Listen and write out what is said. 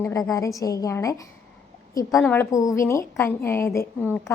പ്രകാരം ചെയ്യുകയാണ്. ഇപ്പം നമ്മൾ പൂവിന് ഇത്.